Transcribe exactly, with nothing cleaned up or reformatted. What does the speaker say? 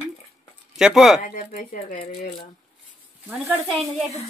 చెప్పు. మనుకడు సైన్.